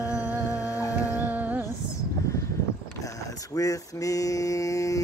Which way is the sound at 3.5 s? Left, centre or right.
Left.